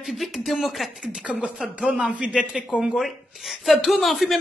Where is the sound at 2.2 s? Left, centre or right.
Right.